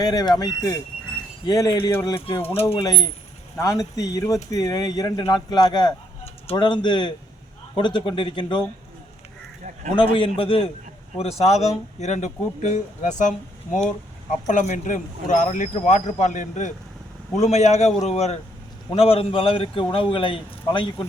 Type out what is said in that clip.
பெயரை அமைத்து ஏழை எளியவர்களுக்கு உணவுகளை 422 நாட்களாக தொடர்ந்து கொடுத்து கொண்டிருக்கின்றோம். உணவு என்பது ஒரு சாதம், 2 கூட்டு, ரசம், மோர், அப்பளம் என்றும் ஒரு அரை litre water bottle என்று முழுமையாக ஒருவர் உணவருந்தும் அளவிற்கு உணவுகளை வழங்கி கொண்டு.